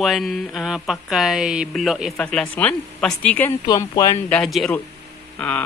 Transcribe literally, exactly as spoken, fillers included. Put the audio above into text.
Puan uh, pakai blok E F I Class one, pastikan tuan-puan dah jack road. Ha.